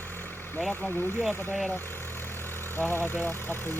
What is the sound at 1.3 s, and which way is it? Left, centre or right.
Speech, left.